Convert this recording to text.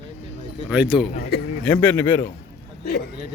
రైతు. ఏం పేరు నీ పేరు?